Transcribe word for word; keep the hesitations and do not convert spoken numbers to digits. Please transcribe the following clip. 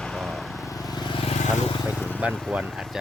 ก็ ทะลุไปถึงบ้านกวนอาจจะ